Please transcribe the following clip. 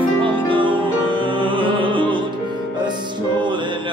From the world, a stolen.